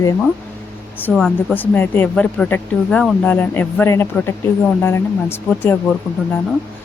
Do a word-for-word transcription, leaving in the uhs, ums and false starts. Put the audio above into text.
So అందుకోసం అయితే ఎవరు ప్రొటెక్టివ్గా ఉండాలని, ఎవరైనా ప్రొటెక్టివ్గా ఉండాలని మనస్ఫూర్తిగా కోరుకుంటున్నాను.